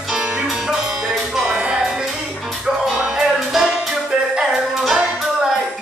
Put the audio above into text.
You know they're gonna have me. Go on and make your bed and light the light.